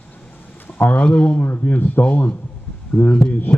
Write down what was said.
Our other women are being stolen, and they're being